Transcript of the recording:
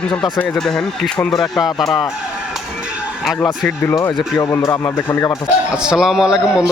চলতেছে। এই যে দেখেন কি সুন্দর একটা তারা আগলা সিট দিল। এই যে প্রিয় বন্ধুরা, আপনারা দেখবেন। আসসালামু আলাইকুম বন্ধু।